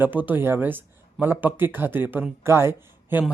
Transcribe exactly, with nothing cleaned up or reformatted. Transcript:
लपवतो ह्यावेळेस मला पक्की खात्री, पण काय हे.